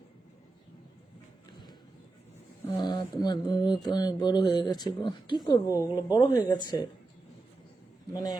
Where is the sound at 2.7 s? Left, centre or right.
Centre.